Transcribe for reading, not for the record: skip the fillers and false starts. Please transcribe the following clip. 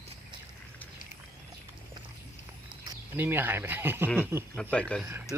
อันนี้เนื้อหายไปไหน มันเปื่อยเกิน